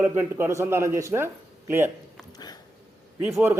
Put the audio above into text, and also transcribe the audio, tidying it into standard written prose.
డెవలప్మెంట్కు అనుసంధానం చేసిన clear. P4.